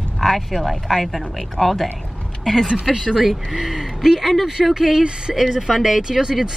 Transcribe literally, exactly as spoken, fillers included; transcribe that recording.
I feel like I've been awake all day. It is officially the end of showcase. It was a fun day. T J did.